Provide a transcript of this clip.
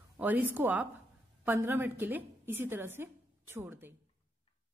और इसको आप 15 मिनट के लिए इसी तरह से छोड़ दें।